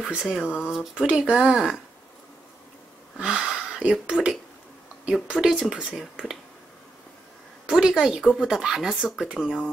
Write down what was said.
보세요. 뿌리가, 이 뿌리 좀 보세요. 뿌리가 이거보다 많았었거든요.